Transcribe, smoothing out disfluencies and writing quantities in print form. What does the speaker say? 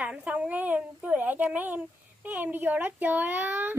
Làm xong cái em tôi để cho mấy em đi vô đó chơi á.